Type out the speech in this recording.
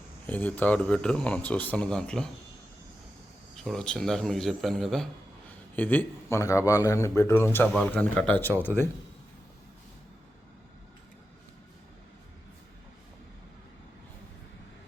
ఇది third bedroom మనం చూస్తున్న దాంట్లో చూడవచ్చు. ఇందాక మీకు చెప్పాను కదా, ఇది మనకు ఆ బాల్కనీ బెడ్రూమ్ నుంచి ఆ బాల్కనీకి అటాచ్ అవుతుంది.